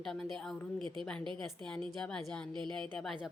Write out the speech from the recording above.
मिनिटामध्ये आवरून घेते, भांडे घासते आणि ज्या भाज्या आणलेल्या आहे त्या भाज्या.